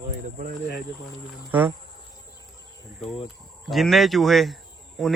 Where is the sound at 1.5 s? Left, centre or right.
Centre.